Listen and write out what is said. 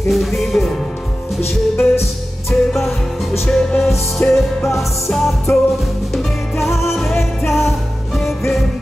Kedy viem, že bez teba sa to nedá, nedá, neviem.